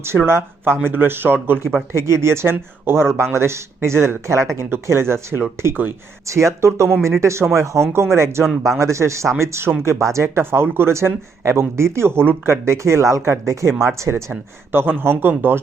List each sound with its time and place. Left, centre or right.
0.3 s speech: right
6.2 s speech: right
14.7 s speech: right